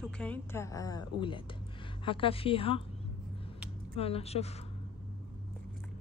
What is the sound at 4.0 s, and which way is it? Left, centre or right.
Speech, centre.